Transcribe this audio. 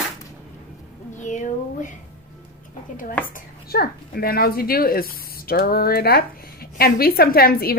You can I get the rest? Sure. And then all you do is stir it up. And we sometimes even